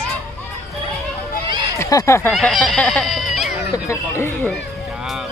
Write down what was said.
क्या?